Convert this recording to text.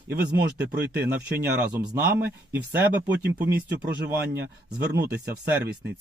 І ви зможете пройти навчання разом з нами і в себе потім по місцю проживання звернутися в сервісний.